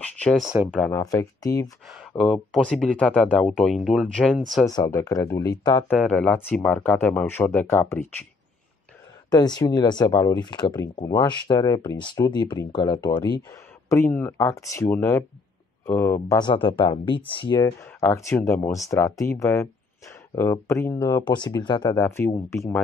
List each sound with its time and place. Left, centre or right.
0.0 s speech: centre
1.9 s speech: centre
4.6 s speech: centre
5.9 s speech: centre
9.3 s speech: centre